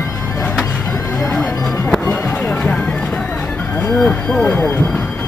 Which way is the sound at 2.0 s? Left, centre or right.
Left.